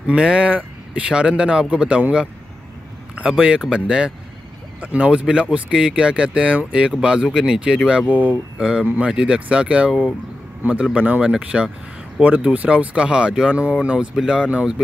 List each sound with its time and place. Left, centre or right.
0.0 s speech: centre
8.1 s speech: right
8.5 s speech: centre